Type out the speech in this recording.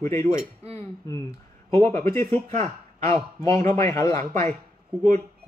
คุยได้ด้วย อืม เพราะว่าแบบไม่ใช่ซุปค่ะเอามองทำไมหันหลังไปกูก็